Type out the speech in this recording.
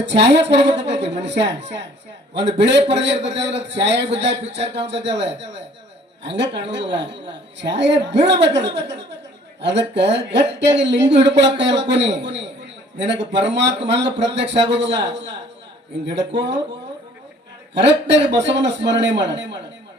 ಛಾಯೆ ಕೊಡ್ಬೇಕಾಕೈತಿ ಮನುಷ್ಯ. ಒಂದು ಬಿಳಿ ಪರದೆ ಇರ್ತೈತಿ ಅಂದ್ರೆ ಛಾಯೆ ಬಿದ್ದಾಗ ಪಿಕ್ಚರ್ ಕಾಣ್ತೈತಿ. ಅದ ಹಂಗ ಕಾಣೋದಿಲ್ಲ, ಛಾಯೆ ಬೀಳ್ಬೇಕದಕ್ಕೆ. ಅದಕ್ಕ ಗಟ್ಟಿಯಾಗಿ ಲಿಂಗು ಹಿಡ್ಕೊಳಕ ಹೇಳ್ಕೊನಿ, ನಿನಗ ಪರಮಾತ್ಮ ಹಂಗ ಪ್ರತ್ಯಕ್ಷ ಆಗೋದಿಲ್ಲ. ಹಿಂಗ ಹಿಡ್ಕೋ, ಕರೆಕ್ಟಾಗಿ ಬಸವನ ಸ್ಮರಣೆ ಮಾಡ.